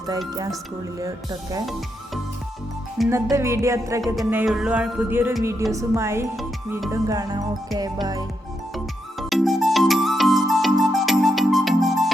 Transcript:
കൊടുത്തയക്കാം സ്കൂളിലോട്ടൊക്കെ. ഇന്നത്തെ വീഡിയോ അത്രയൊക്കെ തന്നെയുള്ളൂ. പുതിയൊരു വീഡിയോസുമായി വീണ്ടും കാണാം. Okay, bye.